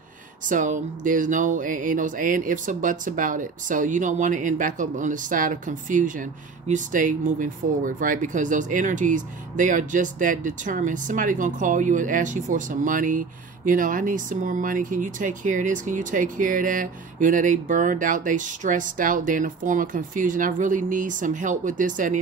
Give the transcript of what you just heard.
So there's no, ain't those and ifs or buts about it. So you don't want to end back up on the side of confusion. You stay moving forward, right? Because those energies, they are just that determined. Somebody's going to call you and ask you for some money. You know, I need some more money. Can you take care of this? Can you take care of that? You know, they burned out. They stressed out. They're in a form of confusion. I really need some help with this and the